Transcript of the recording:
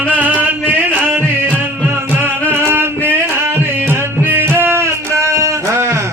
நானே நானே நன்னா நானே நானே நன்னே நானா.